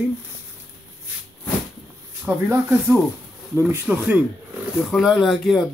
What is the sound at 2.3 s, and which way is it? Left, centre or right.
Speech, centre.